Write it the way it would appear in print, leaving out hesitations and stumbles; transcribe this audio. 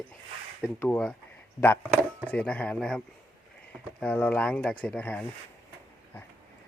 เป็นตัวดักเศษอาหารนะครับ เราล้างดักเศษอาหาร